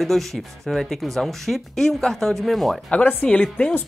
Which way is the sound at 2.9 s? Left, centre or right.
Left.